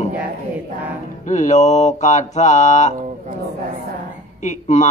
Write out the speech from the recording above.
Lokassa.